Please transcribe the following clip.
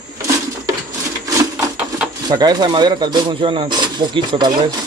Sacar esa de madera tal vez funciona un poquito, tal vez.